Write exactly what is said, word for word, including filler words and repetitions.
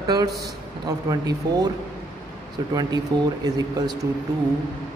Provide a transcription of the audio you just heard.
Factors of twenty-four, so twenty-four is equals to two.